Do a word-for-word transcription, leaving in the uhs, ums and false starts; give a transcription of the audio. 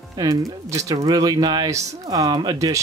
And just a really nice um, addition.